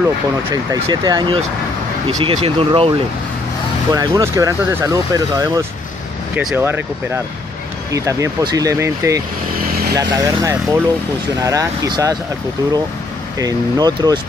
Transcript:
Con 87 años y sigue siendo un roble, con algunos quebrantos de salud, pero sabemos que se va a recuperar. Y también posiblemente la taberna de Polo funcionará quizás al futuro en otro